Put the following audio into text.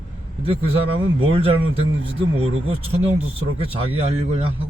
근데 그 사람은 뭘 잘못했는지도 모르고 천연두스럽게 자기 할 일 그냥 하고.